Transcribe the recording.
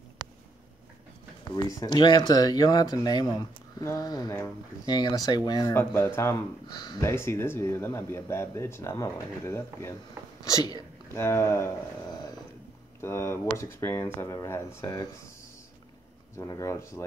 Recent. You don't have to name them. No, I ain't gonna name them. You ain't gonna say when or. Fuck, by the time they see this video, that might be a bad bitch, and I might want to hit it up again. Shit. The worst experience I've ever had in sex is when a girl just